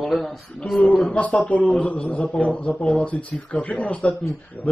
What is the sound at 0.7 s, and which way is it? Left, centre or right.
Speech, centre.